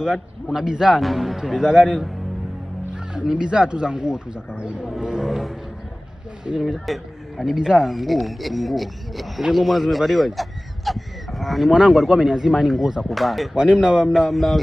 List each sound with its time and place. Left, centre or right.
0.0 s speech: right
1.0 s speech: centre
1.4 s speech: centre
1.7 s speech: right
5.2 s speech: centre
6.5 s speech: right
6.9 s speech: centre
7.4 s speech: right
7.8 s speech: centre
12.1 s speech: centre
13.6 s speech: right
14.0 s speech: centre
14.3 s speech: centre